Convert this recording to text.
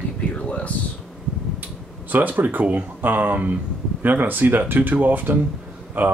DP or less. So that's pretty cool. You're not going to see that too often.